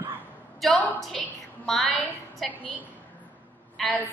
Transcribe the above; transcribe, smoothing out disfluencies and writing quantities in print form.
Don't take my technique as